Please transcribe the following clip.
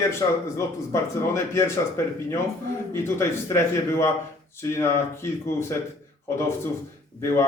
Pierwsza z lotu z Barcelony, pierwsza z Perpignan i tutaj w strefie była, czyli na kilkuset hodowców była.